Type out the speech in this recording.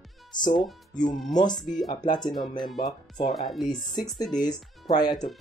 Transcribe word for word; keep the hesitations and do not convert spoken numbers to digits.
So you must be a platinum member for at least sixty days prior to